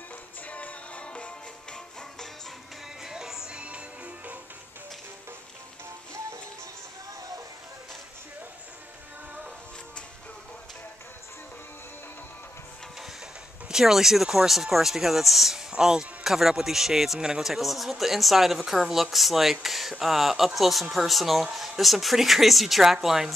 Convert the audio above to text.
You can't really see the course, of course, because it's all covered up with these shades. I'm going to go take a look. This is what the inside of a curve looks like, up close and personal. There's some pretty crazy track lines.